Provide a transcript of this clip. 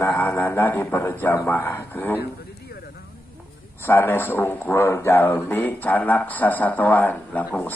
Anana diberjamaahkeun sanes ungkul jalmi canak sasatoan langkung.